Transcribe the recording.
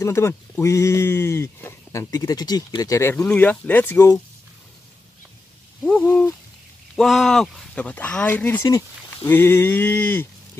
Teman-teman. Wih, nanti kita cuci, kita cari air dulu ya. Let's go. Wuhu. Wow, dapat air nih di sini. Wih.